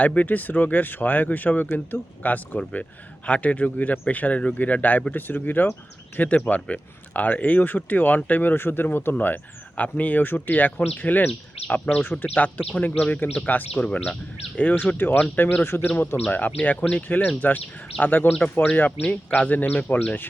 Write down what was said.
Diabetes রোগের সহায়ক হিসাবে কিন্তু কাজ করবে। হার্টের রোগীরা, প্রেশারের রোগীরা, ডায়াবেটিস রোগীরাও খেতে পারবে। আর এই ওষুধটি ওয়ান টাইমের ওষুধের মতো নয়। আপনি এই ওষুধটি এখন খেলেন, আপনার ওষুধটি তাৎক্ষণিকভাবে কিন্তু কাজ করবে না। এই ওষুধটি ওয়ান টাইমের ওষুধের মতো নয়। আপনি এখনই খেলেন, জাস্ট আধা ঘন্টা পরেই আপনি কাজে নেমে পড়লেন।